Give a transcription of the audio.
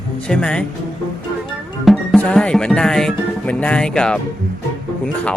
ใช่ไหม ใช่เหมือนนายกับ ขุนเขา